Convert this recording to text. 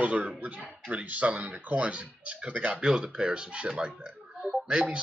Are really selling their coins because they got bills to pay or some shit like that. Maybe.